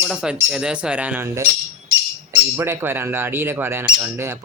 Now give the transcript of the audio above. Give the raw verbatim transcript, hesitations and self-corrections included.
കൂടെ ഫെതേഴ്സ് വരാനുണ്ട്, ഇവിടെയൊക്കെ വരാനുണ്ട്, അടിയിലൊക്കെ വരാനുണ്ട്. അപ്പോൾ.